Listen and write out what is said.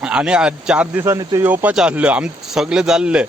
आनी 4 दिसांनी ते येवपाचे आसले, आम सगळे जाल्ले.